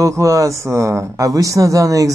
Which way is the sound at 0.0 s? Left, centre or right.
Right.